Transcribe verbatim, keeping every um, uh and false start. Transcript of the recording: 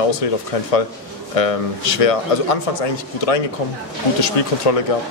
Ausrede, auf keinen Fall. Ähm, schwer, also anfangs eigentlich gut reingekommen, gute Spielkontrolle gehabt.